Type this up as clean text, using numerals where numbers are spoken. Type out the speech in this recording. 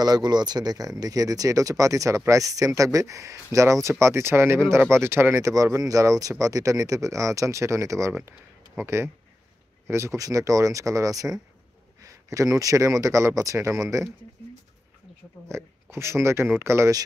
কালারগুলো আছে দেখিয়ে দিচ্ছি। এটা হচ্ছে পাতি ছাড়া, প্রাইস সেম থাকবে। যারা হচ্ছে পাতি ছাড়া নেবেন তারা পাতি ছাড়া নিতে পারবেন, যারা হচ্ছে পাতিটা নিতে চান সেটাও নিতে পারবেন। ওকে, এটা হচ্ছে খুব সুন্দর একটা অরেঞ্জ কালার আছে, একটা নুট শেডের মধ্যে কালার পাচ্ছেন এটার মধ্যে, খুব সুন্দর একটা নুট কালারের।